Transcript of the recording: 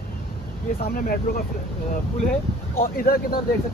ये सामने मेट्रो का पुल है और इधर की तरफ देख सकते।